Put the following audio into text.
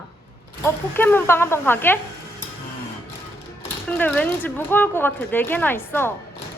어, 포켓몬빵 한번 가게? 근데 왠지 무거울 것 같아. 4개나 있어.